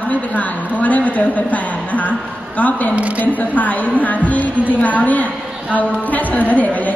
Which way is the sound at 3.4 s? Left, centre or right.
Left.